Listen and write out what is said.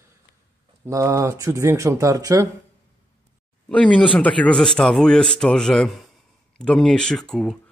Na ciut większą tarczę. No i minusem takiego zestawu jest to, że do mniejszych kół